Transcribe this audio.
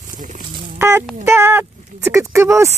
あった、つくつくボス。